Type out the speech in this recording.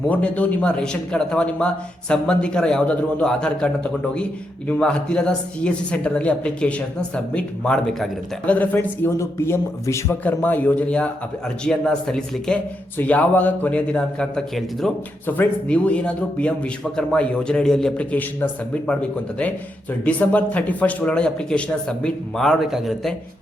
ಮೂರನೇದು, ನಿಮ್ಮ ration card ಅಥವಾ ನಿಮ್ಮ ಸಂಬಂಧಿಕರ ಯಾವುದಾದ್ರೂ ಒಂದು ಆಧಾರ್ ಕಾರ್ಡ್ನ ತಗೊಂಡೋಗಿ ನಿಮ್ಮ ಹತ್ತಿರದ CSC ಸೆಂಟರ್ನಲ್ಲಿ ಅಪ್ಲಿಕೇಶನ್ ಸಬ್ಮಿಟ್ ಮಾಡಬೇಕಾಗಿರುತ್ತೆ. ಹಾಗಾದ್ರೆ ಫ್ರೆಂಡ್ಸ್, ಈ ಒಂದು PM Vishwakarma ಯೋಜನೆಯ ಅರ್ಜಿಯನ್ನ ಸಲ್ಲಿಸಲಿಕ್ಕೆ ಸೊ ಯಾವಾಗ ಕೊನೆಯ ದಿನಾಂಕ ಅಂತ ಕೇಳ್ತಿದ್ರು. ಸೊ ಫ್ರೆಂಡ್ಸ್, ನೀವು ಏನಾದರೂ PM Vishwakarma ಯೋಜನೆ ಅಡಿಯಲ್ಲಿ ಅಪ್ಲಿಕೇಶನ್ ಸಬ್ಮಿಟ್ ಮಾಡಬೇಕು ಅಂತಂದ್ರೆ, ಸೊ ಡಿಸೆಂಬರ್ 31 ಒಳಗಡೆ ಅಪ್ಲಿಕೇಶನ್ ಸಬ್ಮಿಟ್ ಮಾಡಬೇಕಾಗಿರುತ್ತೆ.